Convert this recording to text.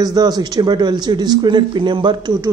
Is the 16:2 LCD screen at pin number 2 to